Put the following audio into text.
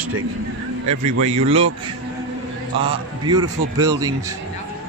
Everywhere you look are beautiful buildings.